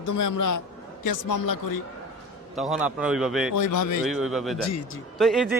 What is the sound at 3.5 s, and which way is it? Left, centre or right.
Speech, left.